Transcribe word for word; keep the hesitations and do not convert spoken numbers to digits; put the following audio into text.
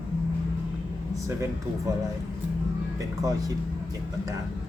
Seven Rule for Life เป็นข้อคิดเจ็ดประการ